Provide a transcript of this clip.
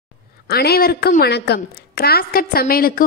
அனைவருக்கும் வணக்கம். கிராஸ்கட் சமையலுக்கு.